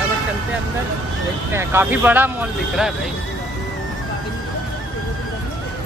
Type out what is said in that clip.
चलते हैं अंदर, देखते हैं। काफ़ी बड़ा मॉल दिख रहा है भाई।